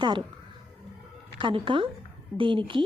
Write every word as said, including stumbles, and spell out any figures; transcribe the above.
కనుక దీనికి.